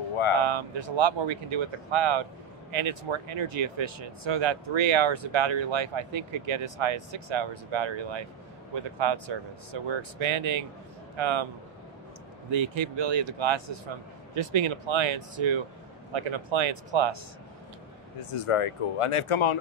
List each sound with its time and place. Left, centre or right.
0.4 s a sound: right
0.7 s speech: right
4.0 s speech: right
12.4 s speech: right
12.7 s speech: right
18.3 s speech: left